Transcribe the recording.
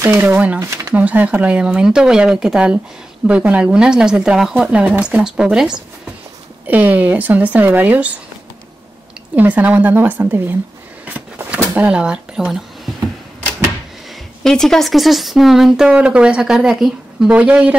Pero bueno, vamos a dejarlo ahí de momento. Voy a ver qué tal voy con algunas. Las del trabajo, la verdad es que las pobres son de Stradivarius y me están aguantando bastante bien. Están para lavar, pero bueno. Y chicas, que eso es de momento lo que voy a sacar de aquí. Voy a ir